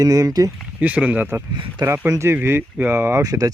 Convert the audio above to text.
नेमके विसरून जातात. तर आपण जे औषधाचे.